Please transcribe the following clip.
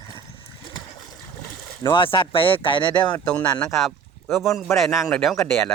หนูเอาสัตว์ไปไกลในเด้อตรงนั้นนะครับ เออมันบ่ได้นั่งดอกเดี๋ยวมันก็แดดละ